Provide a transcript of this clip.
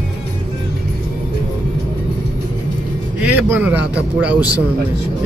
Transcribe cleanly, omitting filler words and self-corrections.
ये बन रहा था पूरा उस समय में।